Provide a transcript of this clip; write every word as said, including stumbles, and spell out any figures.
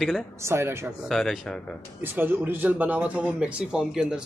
है सायरा शाह का। सायरा शाह का। इसका जो ओरिजिनल बना हुआ था वो मैक्सी फॉर्म के अंदर।